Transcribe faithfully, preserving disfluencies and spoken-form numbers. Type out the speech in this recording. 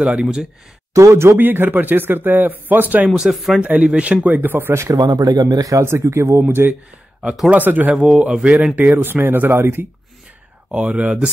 आ रही मुझे। तो जो भी ये घर परचेज करता है, फर्स्ट टाइम उसे फ्रंट एलिवेशन को एक दफ़ा फ्रेश करवाना पड़ेगा मेरे ख्याल से, क्योंकि वो मुझे थोड़ा सा जो है वो where and tear उसमें नजर आ रही थी। और दिस।